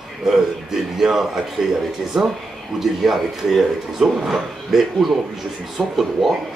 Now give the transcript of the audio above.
Des liens à créer avec les uns ou des liens à créer avec les autres, mais aujourd'hui je suis centre droit.